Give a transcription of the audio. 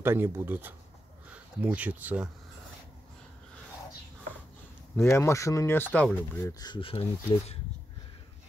Они будут мучиться. Но я машину не оставлю, блядь, что они, блядь.